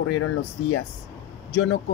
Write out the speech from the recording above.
Corrieron los días. Yo no.